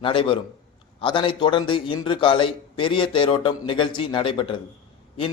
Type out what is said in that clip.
நடைபெறும். அதனைத் தொடர்ந்து இன்று காலை பெரிய தேரோட்டம் நிகழ்ச்சி நடைபெற்றது.